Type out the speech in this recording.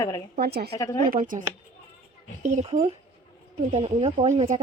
50, 49। এই দেখো, 49।